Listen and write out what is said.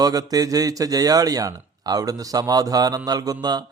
ലോകത്തെ ജയിച്ച ജയാളിയാണ്. അവിടുന്ന് സമാധാനം നൽകുന്ന